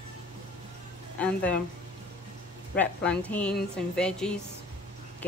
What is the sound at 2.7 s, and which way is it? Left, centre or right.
Speech, centre.